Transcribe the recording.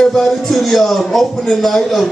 Everybody to the opening night of